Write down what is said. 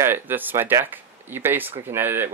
Yeah, that's my deck. You basically can edit it.